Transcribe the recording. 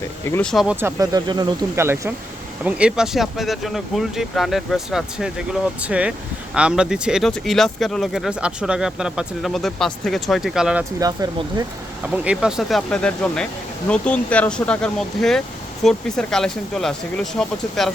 এগুলো সব হচ্ছে আপনাদের জন্য নতুন কালেকশন। এবং এই পাশে আপনাদের জন্য গুলজি ব্র্যান্ডের ড্রেস আছে, যেগুলো হচ্ছে আমরা দিচ্ছি। এটা হচ্ছে ইলাফ ক্যাটালগের ড্রেস, 800 টাকায় আপনারা পাচ্ছেন। এটার মধ্যে 5 থেকে 6টি কালার আছে ইলাফের মধ্যে। এবং এই পাশটাতে আপনাদের জন্য নতুন 1300 টাকার মধ্যে 4 পিসের কালেকশন চলে আসছে। এগুলো সব হচ্ছে 1300।